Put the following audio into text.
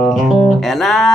And I